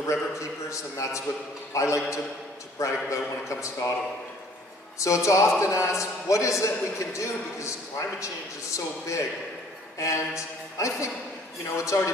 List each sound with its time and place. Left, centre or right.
0.0 s a man's voice: left
4.9 s a man's voice: left